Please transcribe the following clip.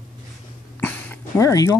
Where are you all?